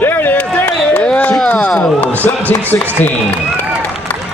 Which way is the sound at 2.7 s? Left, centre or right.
Left.